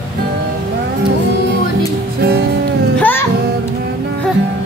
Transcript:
Sederhana.